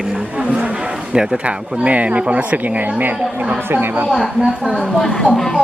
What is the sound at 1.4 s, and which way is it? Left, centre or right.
Speech, right.